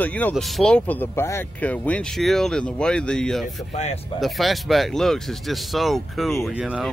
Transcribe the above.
You know, the slope of the back windshield and the way the fastback looks is just so cool, you know.